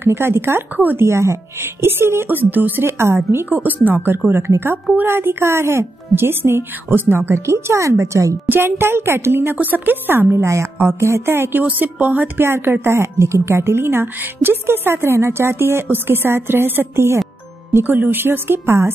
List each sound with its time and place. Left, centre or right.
0.0 s a woman's voice: right
2.2 s a woman's voice: right
3.4 s a woman's voice: right
8.5 s a woman's voice: right
9.6 s a woman's voice: right
11.6 s a woman's voice: right
12.4 s a woman's voice: right
12.9 s a woman's voice: right
17.8 s a woman's voice: right